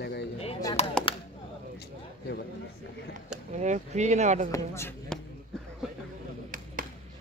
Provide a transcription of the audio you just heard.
हे बघ. म्हणजे फ्री नाही वाटत.